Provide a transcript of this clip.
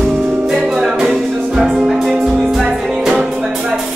Thank God I met Jesus Christ. I came to his light and he handled my plight.